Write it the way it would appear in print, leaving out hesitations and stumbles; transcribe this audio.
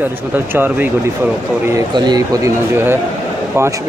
40 मतलब 4 रुपये की गड्डी फरोख्त हो रही है। कल यही पुदीना जो है 5 रुपये।